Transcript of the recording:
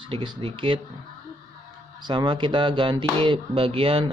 Sedikit-sedikit. Sama kita ganti bagian.